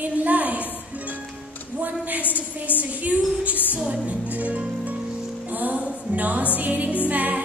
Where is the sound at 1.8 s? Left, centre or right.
Right.